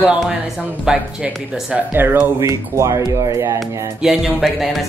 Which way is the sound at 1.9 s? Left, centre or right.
Right.